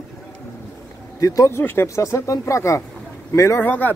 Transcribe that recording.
De todos os tempos, 60 anos pra cá. Melhor jogador.